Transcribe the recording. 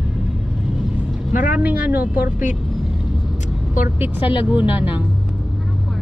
Maraming ano, 4 feet. 4 feet sa Laguna nang.